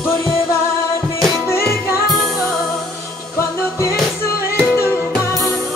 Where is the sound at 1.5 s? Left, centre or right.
Left.